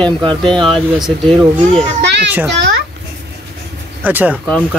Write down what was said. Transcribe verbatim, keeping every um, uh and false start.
Time करते हैं, आज वैसे देर हो गई है। अच्छा अच्छा। काम कर।